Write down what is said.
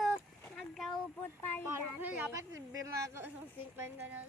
Magkaupot tayo dati. Parang dapat libre mga to isang 50 na.